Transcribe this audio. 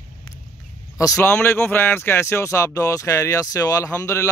अस्सलाम वालेकुम फ्रेंड्स, कैसे हो सब दोस्त, खैरियत से हो? अल्हम्दुलिल्लाह।